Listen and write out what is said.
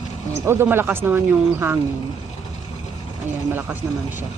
Ayan. Although malakas naman yung hangin. Ayan, malakas naman siya.